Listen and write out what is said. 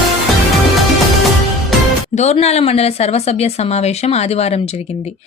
దోర్నాల మండల సర్వసభ్య సమావేశం ఆదివారం జరిగింది.